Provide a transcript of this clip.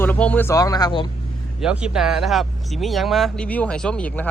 ตู้ลำโพงมือสองนะครับผมเดี๋ยวคลิปหน้านะครับสิมีหยังมารีวิวให้ชมอีกนะครับ